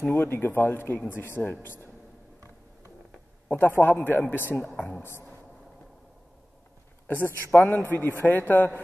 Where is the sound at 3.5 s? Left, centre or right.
Left.